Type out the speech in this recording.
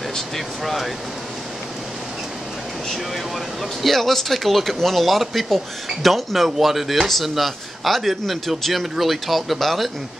It's deep fried. I can show you what it looks like. Yeah, let's take a look at one. A lot of people don't know what it is, and I didn't until Jim had really talked about it. And